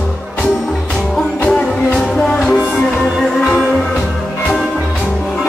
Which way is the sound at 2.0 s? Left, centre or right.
Centre.